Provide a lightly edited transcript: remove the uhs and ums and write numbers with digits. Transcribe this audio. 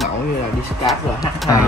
Mẫu như là Discard rồi H2.